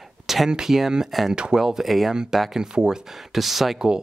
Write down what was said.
10 p.m. and 12 a.m. back and forth to cycle